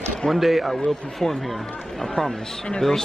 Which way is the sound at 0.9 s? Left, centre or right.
Centre.